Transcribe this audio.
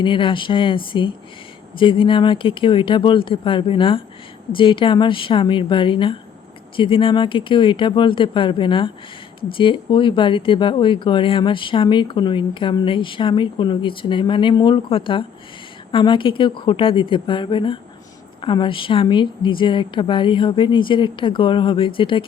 দিনের আশায় আছি যেদিন আমাকে কেউ এটা বলতে পারবে না যে এটা আমার স্বামীর বাড়ি না, যেদিন আমাকে কেউ এটা বলতে পারবে না যে ওই বাড়িতে বা ওই ঘরে আমার স্বামীর কোনো ইনকাম নেই, স্বামীর কোনো কিছু নেই। মানে মূল কথা, আমাকে কেউ খোঁটা দিতে পারবে না। আমার স্বামীর নিজের একটা বাড়ি হবে, নিজের একটা ঘর হবে, যেটাকে।